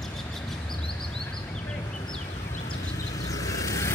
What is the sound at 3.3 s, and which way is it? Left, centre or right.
Vehicle, left.